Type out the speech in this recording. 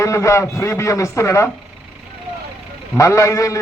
ఏళ్ళుగా ఫ్రీ బియ్యం ఇస్తున్నాడా? మళ్ళీ 5 ఏళ్ళు.